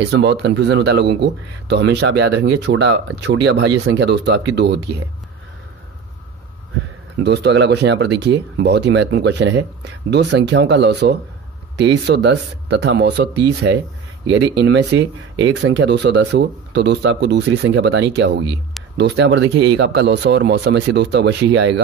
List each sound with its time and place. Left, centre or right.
0.0 s speech: right
7.2 s speech: right